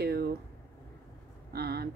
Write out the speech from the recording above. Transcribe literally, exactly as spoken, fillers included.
Um,